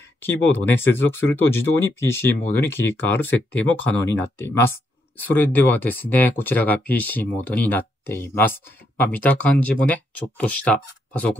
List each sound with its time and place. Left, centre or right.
0.2 s speech: centre